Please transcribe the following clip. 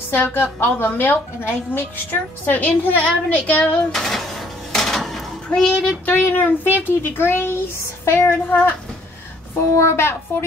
Soak up all the milk and egg mixture. So into the oven it goes. Preheated 350 degrees Fahrenheit for about 40.